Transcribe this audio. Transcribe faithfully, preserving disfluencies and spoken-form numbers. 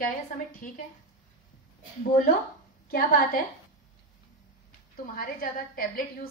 क्या यह समय ठीक है? बोलो, क्या बात है? तुम्हारे ज्यादा टैबलेट यूज।